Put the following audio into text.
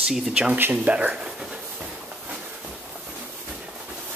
See the junction better.